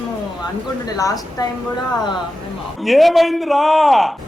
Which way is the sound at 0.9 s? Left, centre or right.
Centre.